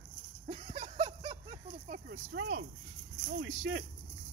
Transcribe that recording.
That motherfucker was strong. Holy shit.